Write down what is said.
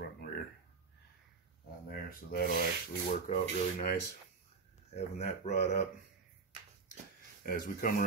Front and rear on there, so that'll actually work out really nice having that brought up. As we come